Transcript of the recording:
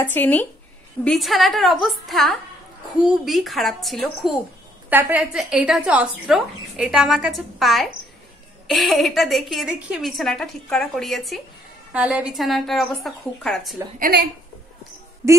চিনি। বিছানাটার অবস্থা খুবই খারাপ ছিল, খুব। তারপরে হচ্ছে এইটা হচ্ছে অস্ত্র, এটা আমার কাছে পায়, এটা দেখিয়ে দেখিয়ে বিছানাটা ঠিক করা করিয়েছি, নাহলে বিছানাটার অবস্থা খুব খারাপ ছিল। এনে।